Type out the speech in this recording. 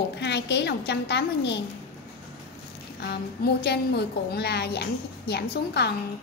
2 kg là 180.000. Mua trên 10 cuộn là giảm xuống còn.